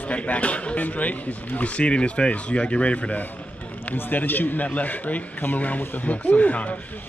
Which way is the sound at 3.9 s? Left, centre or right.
Left.